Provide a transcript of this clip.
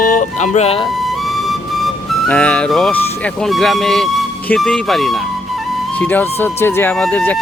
আমরা রস এখন গ্রামে খেতেই পারি না। সেটা হচ্ছে যে আমাদের যে।